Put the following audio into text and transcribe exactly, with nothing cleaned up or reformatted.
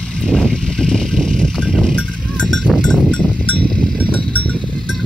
(no speech)